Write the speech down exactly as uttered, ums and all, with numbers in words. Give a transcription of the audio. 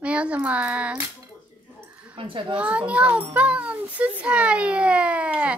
没有什么啊。哇，你好棒，你吃菜耶！